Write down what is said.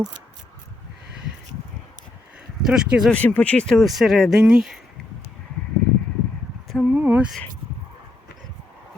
Трошки зовсім почистили всередині. Тому ось.